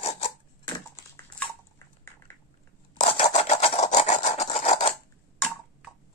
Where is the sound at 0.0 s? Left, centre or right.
Centre.